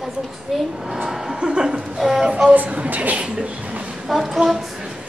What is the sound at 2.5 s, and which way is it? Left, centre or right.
Speech, right.